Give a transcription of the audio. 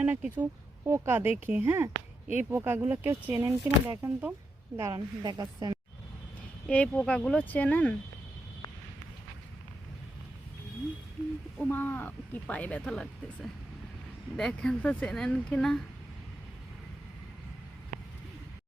না কিছু পোকা দেখি। হ্যাঁ, এই পোকাগুলো কেউ চেনেন কিনা দেখেন তো, দাঁড়ান দেখাচ্ছেন। এই পোকাগুলো চেনেন? ও মা, কি পায়ে ব্যথা লাগতেছে। দেখেন তো চেনেন কিনা।